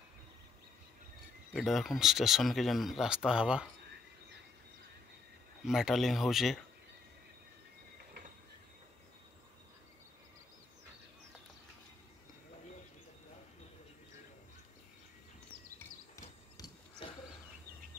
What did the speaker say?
ଏଇଟା ଦେଖୁନ୍, ଷ୍ଟେସନକେ ଯେନ୍ ରାସ୍ତା ହେବା, ମେଟାଲିଂ ହଉଛେ।